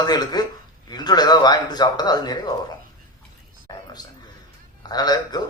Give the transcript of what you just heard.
குழந்தைகளுக்கு இன்டர்வல் ஏதாவது வாங்கிட்டு சாப்பிட்டா அது நிறைவாக வரும். அதனால்.